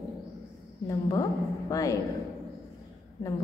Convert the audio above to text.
Number 5. Number